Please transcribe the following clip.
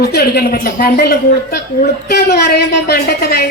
കുളുത്തി അടിക്കാൻ പറ്റില്ല. പണ്ടല്ലേ കുളുത്ത എന്ന് പറയുമ്പോ പണ്ടത്തെ.